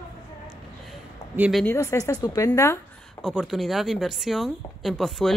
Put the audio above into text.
Bienvenidos a esta estupenda oportunidad de inversión en Pozuelo.